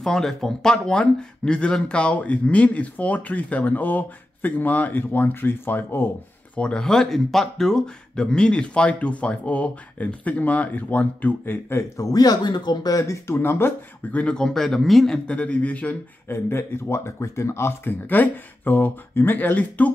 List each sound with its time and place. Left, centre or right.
0.0 s speech: centre; by 6.0 s left
6.5 s speech: centre; by 11.8 s left
12.0 s speech: left
13.4 s speech: left
14.1 s speech: centre
15.2 s speech: centre
16.3 s speech: left